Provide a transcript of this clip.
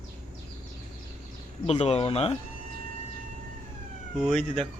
বলতে পারবো না। ওই যে দেখো।